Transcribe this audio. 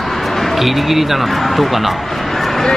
ギリギリだな。どうかな。